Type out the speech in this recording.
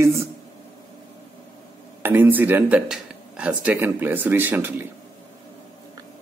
Is an incident that has taken place recently.